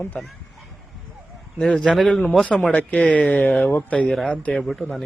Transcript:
ಅಂತಾನೆ. ನೀವು ಜನಗಳನ್ನ ಮೋಸ ಮಾಡೋಕ್ಕೆ ಹೋಗ್ತಾ ಇದ್ದೀರಾ ಅಂತ ಹೇಳ್ಬಿಟ್ಟು ನಾನು.